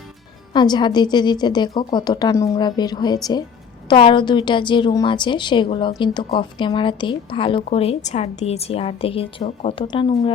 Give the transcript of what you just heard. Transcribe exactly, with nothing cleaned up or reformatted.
আর ঝাড় দিতে দিতে দেখো কতটা নোংরা বের হয়েছে। তো আরও দুইটা যে রুম আছে সেগুলো কিন্তু কফ ক্যামেরাতে ভালো করে ঝাড় দিয়েছি, আর দেখেছো কতটা নোংরা।